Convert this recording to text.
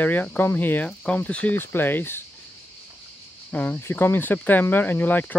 Area, come here, come to see this place. If you come in September and you like